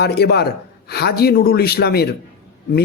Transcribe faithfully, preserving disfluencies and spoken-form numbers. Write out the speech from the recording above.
আর এবার হাজি নুরুল ইসলামের।